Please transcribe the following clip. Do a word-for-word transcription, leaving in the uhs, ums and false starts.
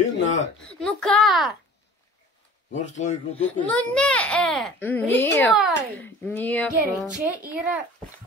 Lina. Nu ką? Nors laikrodukai. Nu ne. Nieko. Rytoj. Nieko. Gerai, čia yra.